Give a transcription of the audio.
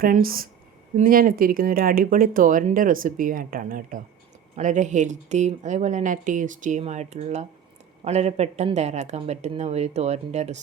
Friends, ഇന്ന് ഞാൻ എത്തിയിരിക്കുന്ന ഒരു അടിപൊളി തോരന്റെ റെസിപ്പിയുമായിട്ടാണ് കേട്ടോ. വളരെ ഹെൽത്തിയും അതേപോലെ തന്നെ ടേസ്റ്റിയുമായിട്ടുള്ള വളരെ പെട്ടെന്ന് തയ്യാറാക്കാൻ പറ്റുന്ന ഒരു തോരന്റെ.